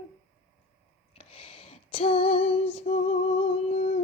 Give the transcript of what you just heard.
찬송을.